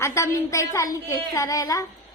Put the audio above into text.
आता मिनताई चालली केक चारायला.